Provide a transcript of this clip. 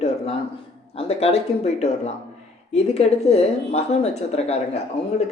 வரலாம், அந்த கடைக்கும் போயிட்டு வரலாம். இதுக்கடுத்து மக நட்சத்திரக்காரங்க அவங்களுக்கு.